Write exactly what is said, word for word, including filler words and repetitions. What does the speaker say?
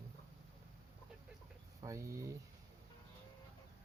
Five.